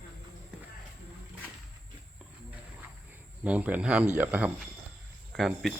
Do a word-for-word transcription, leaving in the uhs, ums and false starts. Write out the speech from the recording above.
บางแผ่นห้ามเหยียบนะครับ การปิด